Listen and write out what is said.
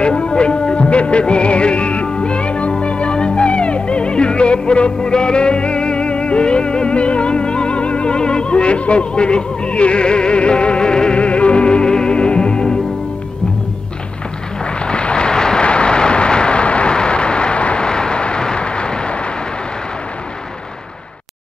Cuente usted que voy, Que no se le olvide. Lo procuraré. Besa usted los pies.